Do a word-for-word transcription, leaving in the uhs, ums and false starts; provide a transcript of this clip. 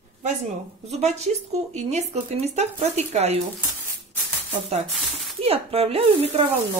Возьму зубочистку и в несколько местах протыкаю. Вот так. И отправляю в микроволновку.